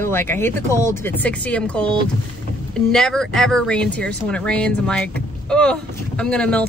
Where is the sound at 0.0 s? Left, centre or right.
Centre.